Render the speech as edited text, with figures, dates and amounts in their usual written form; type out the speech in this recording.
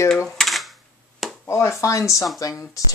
While I find something to